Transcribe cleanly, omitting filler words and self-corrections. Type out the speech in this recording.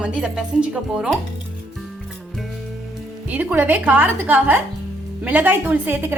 வந்து இதை பிசைஞ்சிக்க போகிறோம். இது கூடவே காரத்துக்காக மிளகாய் தூள் சேர்த்துக்கிறேன்.